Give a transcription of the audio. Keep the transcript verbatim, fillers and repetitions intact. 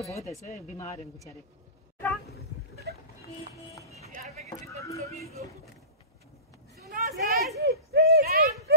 बहुत ऐसे बीमार हैं बेचारे। यार मैं कितनी बदतमीज हूँ। सुनो सर।